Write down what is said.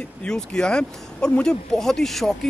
Use किया है। और मुझे बहुत ही शॉकिंग।